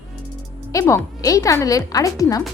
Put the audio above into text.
এবং এই টানেলের আরেকটি নাম।